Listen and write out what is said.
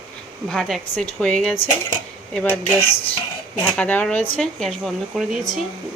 ভাত এক সেট হয়ে গেছে, এবার জাস্ট ঢাকা দেওয়া রয়েছে, গ্যাস বন্ধ করে দিয়েছি।